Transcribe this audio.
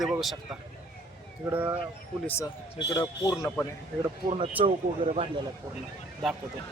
ते बघू शकता, इकडं पोलीस, इकडं पूर्णपणे इकडं पूर्ण चौक वगैरे भरलेला आहे पूर्ण दाखवतो.